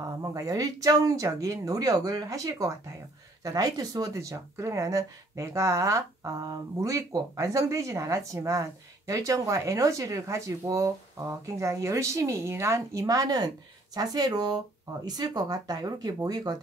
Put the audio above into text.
뭔가 열정적인 노력을 하실 것 같아요. 자, Knight Sword죠. 그러면은 내가 무르익고 완성되진 않았지만 열정과 에너지를 가지고 굉장히 열심히 임하는 자세로 있을 것 같다. 이렇게 보이거든요.